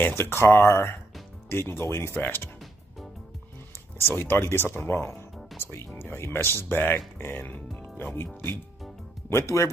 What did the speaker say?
And the car didn't go any faster. So he thought he did something wrong. So he messaged back, and we went through.